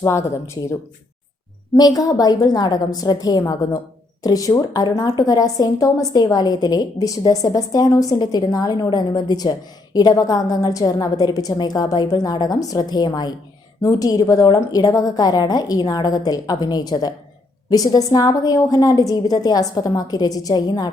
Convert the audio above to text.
സ്വാഗതം ചെയ്തു. Mega Bible നാടകം ശ്രദ്ധേയമാകുന്നു. തൃശൂർ അരണാട്ടുകര സെന്റ് തോമസ് ദേവാലയത്തിലെ വിശുദ്ധ സെബസ്ത്യാനോസിന്റെ തിരുനാളിനോടനുബന്ധിച്ച് ഇടവകാംഗങ്ങൾ ചേർന്ന് അവതരിപ്പിച്ച മെഗാ ബൈബിൾ നാടകം ശ്രദ്ധേയമായി. 120ഓളം ഇടവകക്കാരാണ് ഈ നാടകത്തിൽ അഭിനയിച്ചത്. വിശുദ്ധ സ്നാപക യോഹന്നാന്റെ ജീവിതത്തെ ആസ്പദമാക്കി രചിച്ച ഈ നാടകം.